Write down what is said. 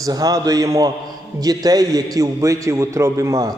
Згадуємо дітей, які вбиті в утробі матері.